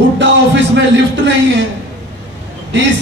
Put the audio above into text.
Hooda office में lift नहीं है।